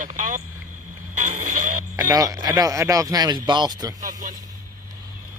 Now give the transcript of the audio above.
That dog's name is Boston.